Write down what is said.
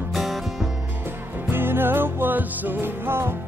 The winter was so hard.